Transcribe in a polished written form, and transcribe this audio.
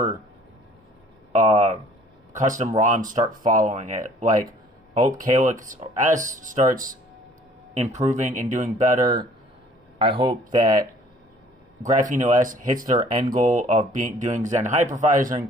Custom ROMs start following it. Like, I hope CalyxOS starts improving and doing better. I hope that GrapheneOS hits their end goal of doing Zen Hypervisor and